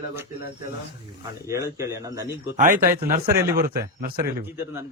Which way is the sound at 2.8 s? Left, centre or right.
Right.